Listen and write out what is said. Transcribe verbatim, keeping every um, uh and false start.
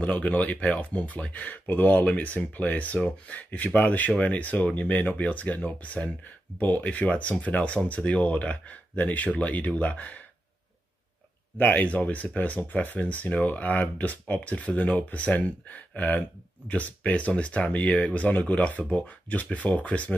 They're not gonna let you pay it off monthly, but there are limits in place. So if you buy the Shoei on its own, you may not be able to get zero percent, but if you add something else onto the order, then it should let you do that. That is obviously personal preference. You know, I've just opted for the zero percent, um, just based on this time of year. It was on a good offer, but just before Christmas.